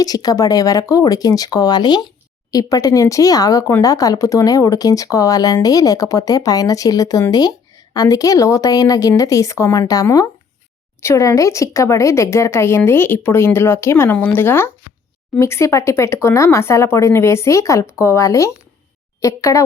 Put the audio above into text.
చిక్కబడే వరకు ఉడికించుకోవాలి. ఇప్పటి నుంచి ఆగకుండా కలుపుతూనే ఉడికించుకోవాలండి, లేకపోతే పైన చిల్లుతుంది. అందుకే లోతైన గిన్నె తీసుకోమంటాము. చూడండి, చిక్కబడి దగ్గరకు అయ్యింది. ఇప్పుడు ఇందులోకి మనం ముందుగా మిక్సీ పట్టి పెట్టుకున్న మసాలా పొడిని వేసి కలుపుకోవాలి. ఎక్కడ